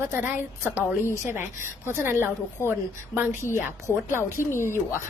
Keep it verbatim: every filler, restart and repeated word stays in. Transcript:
ก็จะได้ story ใช่ไหม เพราะฉะนั้นเราทุกคนบางทีอะโพสต์เราที่มีอยู่อะค่ะ